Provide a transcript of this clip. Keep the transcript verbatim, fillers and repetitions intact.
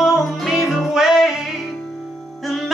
Me the way. And